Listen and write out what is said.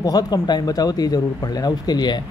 बहुत कम टाइम बचा हो तो ये जरूर पढ़ लेना, उसके लिए है।